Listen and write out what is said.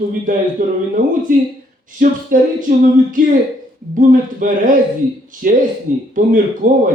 Відповідає здоровій науці, щоб старі чоловіки були тверезі, чесні, помірковані.